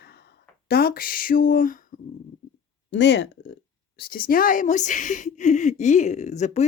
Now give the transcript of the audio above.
Так що не стісняємось і записуємо.